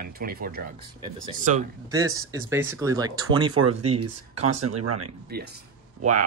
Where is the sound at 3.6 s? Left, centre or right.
Right.